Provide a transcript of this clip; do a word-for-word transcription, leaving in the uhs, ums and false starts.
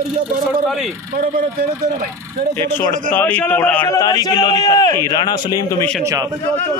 एक सौ अड़तालीस तोड़ा, अड़तालीस किलो की पर्ची, राणा सलीम कमीशन शॉप।